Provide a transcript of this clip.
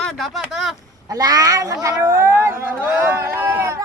Dapat ha. Ala, ganun.